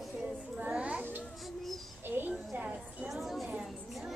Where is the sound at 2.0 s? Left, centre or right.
Right.